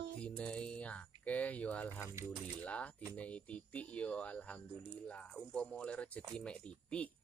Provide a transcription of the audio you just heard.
Dinei akeh ya alhamdulillah, dinei titik ya alhamdulillah. Umpama oleh rezeki mek titik.